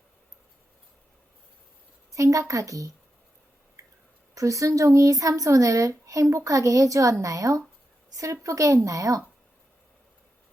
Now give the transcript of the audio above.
생각하기. 불순종이 삼손을 행복하게 해주었나요? 슬프게 했나요?